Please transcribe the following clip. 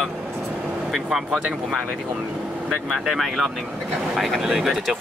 เป็นความพอใจของผมมากเลยที่ผมได้มาอีกรอบนึงไปกันเลยก็จะเจอ